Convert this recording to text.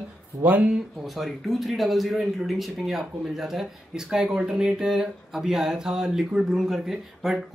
2300 including shipping ये आपको मिल जाता है। इसका एक ऑल्टरनेट अभी आया था लिक्विड ब्रूम करके, बट।